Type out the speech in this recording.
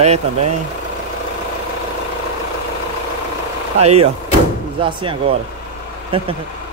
Também. Aí, ó. Usar assim agora.